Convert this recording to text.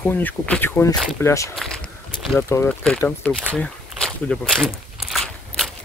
Потихонечку, потихонечку пляж готовят к реконструкции, судя по всему.